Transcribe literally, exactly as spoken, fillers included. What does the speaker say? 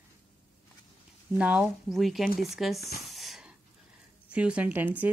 Now we can discuss few sentences.